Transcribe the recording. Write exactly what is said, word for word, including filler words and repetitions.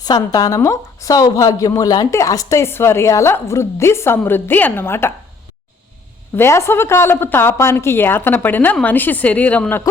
సంతానము, సౌభాగ్యము లాంటి అష్టైశ్వర్యాల వృద్ధి, సమృద్ధి అన్నమాట. వేసవికాలపు తాపానికి యాతన పడిన మనిషి శరీరమునకు.